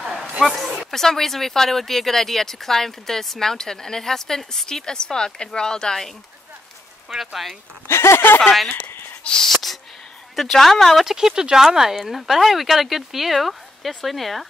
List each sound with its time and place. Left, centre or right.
0.4 s speech: centre
7.9 s speech: left
8.4 s speech: centre
9.5 s a sound: centre
10.3 s speech: centre
11.1 s speech: centre